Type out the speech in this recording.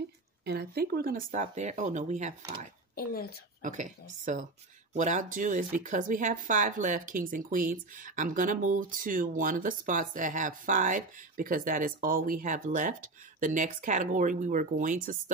And I think we're going to stop there. Oh, no, we have 5. Okay, so what I'll do is, because we have 5 left, kings and queens, I'm going to move to one of the spots that have 5 because that is all we have left. The next category we were going to start.